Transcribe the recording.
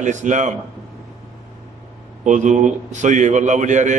Islam. Uzu sóiyi óibolla bóliyaré.